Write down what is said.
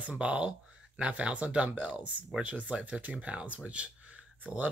Some ball, and I found some dumbbells, which was like 15 pounds, which is a little.